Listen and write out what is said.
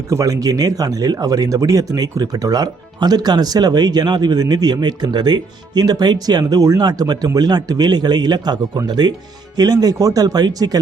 வழங்கிய நேர்காணலில் அவர் இந்த விடயத்தினை குறிப்பிட்டுள்ளார். அதற்கான செலவை ஜனாதிபதி நிதியம் ஏற்கின்றது. இந்த பயிற்சியானது உள்நாட்டு மற்றும் வெளிநாட்டு வேலைகளை இலக்காக கொண்டது. இலங்கை ஹோட்டல் பயிற்சி.